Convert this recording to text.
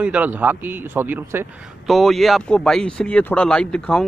ईद अल अज़हा की सऊदी अरब से। तो ये आपको भाई इसलिए थोड़ा लाइव दिखाऊं।